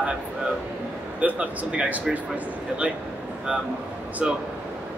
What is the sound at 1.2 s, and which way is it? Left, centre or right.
Speech, right.